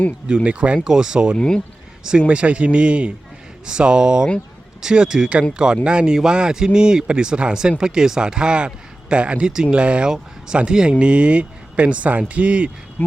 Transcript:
อยู่ในแคว้นโกศล ซึ่งไม่ใช่ที่นี่ 2. เชื่อถือกันก่อนหน้านี้ว่าที่นี่ประดิษฐานเส้นพระเกศาธาตุแต่อันที่จริงแล้วสถานที่แห่งนี้เป็นสถานที่